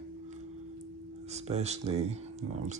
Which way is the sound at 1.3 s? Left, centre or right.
Centre.